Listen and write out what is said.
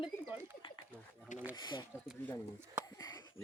এখন আমরা একটা জানি।